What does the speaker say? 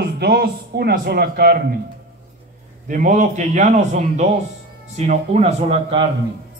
Dos una sola carne. De modo que ya no son dos, sino una sola carne.